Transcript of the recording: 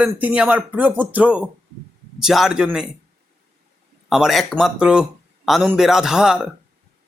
তিনি আমার প্রিয় পুত্র, যার জন্যে আমার একমাত্র আনন্দের আধার।